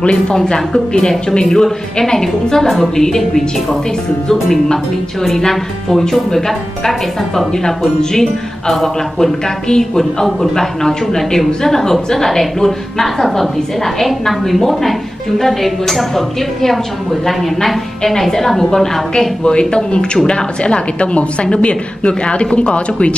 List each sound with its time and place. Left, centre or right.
0.0 s a woman's voice: centre